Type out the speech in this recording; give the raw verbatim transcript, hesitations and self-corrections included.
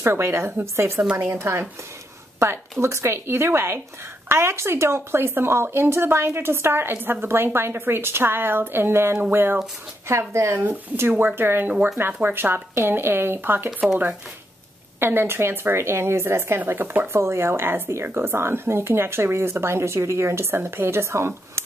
For a way to save some money and time. But it looks great either way. I actually don't place them all into the binder to start. I just have the blank binder for each child, and then we'll have them do work during work math workshop in a pocket folder and then transfer it and use it as kind of like a portfolio as the year goes on. And then you can actually reuse the binders year to year and just send the pages home.